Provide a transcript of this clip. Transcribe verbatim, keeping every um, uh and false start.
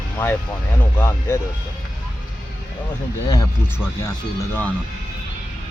My phone એનું કામ છે દોસ્તો, બરાબર છે. ગયા હે પૂછવા ક્યાં શું લગાવવાનું.